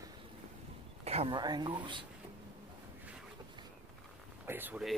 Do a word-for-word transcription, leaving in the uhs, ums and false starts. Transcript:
Camera angles. It's what it